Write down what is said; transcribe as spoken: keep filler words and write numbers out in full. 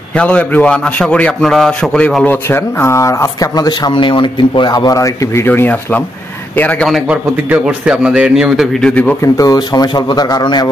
Hello everyone, আশা করি আপনারা সকলেই ভালো আছেন। আর আজকে আপনাদের সামনে অনেকদিন পরে আবার আরেকটি ভিডিও নিয়ে আসলাম। এর আগে অনেকবার প্রতিজ্ঞা করছি আপনাদের নিয়মিত ভিডিও দিব, কিন্তু সময় স্বল্পতার কারণে।